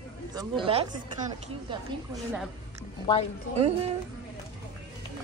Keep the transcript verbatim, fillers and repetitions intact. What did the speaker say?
The little bags is kind of cute. That pink one and that white and tan. Mm-hmm.